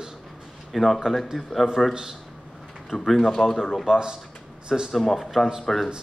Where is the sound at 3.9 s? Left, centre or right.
Right.